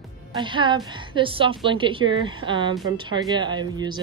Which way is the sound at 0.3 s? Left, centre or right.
Centre.